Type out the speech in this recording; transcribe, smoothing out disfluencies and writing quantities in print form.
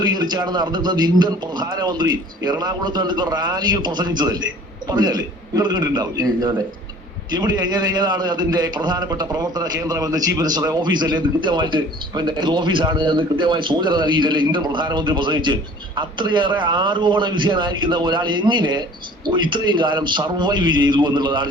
കേന്ദ്രീകരിച്ചാണ് നടന്നിരുന്നത്. ഇന്ത്യൻ പ്രധാനമന്ത്രി എറണാകുളത്ത് നടക്കുന്ന റാലിയിൽ പ്രസംഗിച്ചതല്ലേ, പറഞ്ഞല്ലേ? നിങ്ങൾ കേട്ടിട്ടുണ്ടാവില്ലേ? അതെ. എവിടെ ഏതാണ് അതിന്റെ പ്രധാനപ്പെട്ട പ്രവർത്തന കേന്ദ്രം എന്ന് ചീഫ് മിനിസ്റ്ററുടെ ഓഫീസല്ലേ എന്ന് കൃത്യമായിട്ട് പിന്നെ ഇത് ഓഫീസാണ് എന്ന് കൃത്യമായി സൂചന നൽകിയിട്ടല്ലേ ഇന്ത്യൻ പ്രധാനമന്ത്രി പ്രസംഗിച്ച്. അത്രയേറെ ആരോപണ വിധേയനായിരിക്കുന്ന ഒരാൾ എങ്ങനെ ഇത്രയും കാലം സർവൈവ് ചെയ്തു എന്നുള്ളതാണ്.